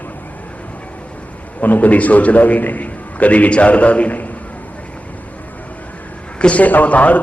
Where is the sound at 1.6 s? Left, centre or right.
Left.